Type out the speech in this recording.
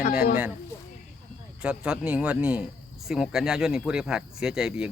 แม่นแม่น ช็อตนี้งวดนี้16 กันยายนนี่ผู้ใดพลาดเสียใจไปอีก